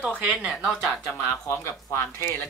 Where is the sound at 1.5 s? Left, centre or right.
Left.